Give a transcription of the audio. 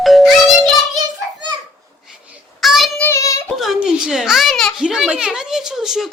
Anne gel yaşasın. Anne. Ne oldu anneciğim? Anne. Hira, makine niye çalışıyor?